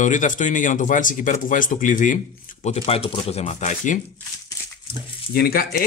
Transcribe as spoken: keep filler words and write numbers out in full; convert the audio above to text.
Θεωρείται αυτό είναι για να το βάλεις εκεί πέρα που βάζεις το κλειδί. Οπότε πάει το πρώτο δεματάκι. Γενικά.